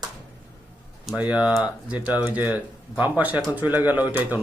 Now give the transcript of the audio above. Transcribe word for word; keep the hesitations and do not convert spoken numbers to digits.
ভাইয়া, যেটা ওই যে বাম পাশে এখন চলে গেল, ওইটাই তো।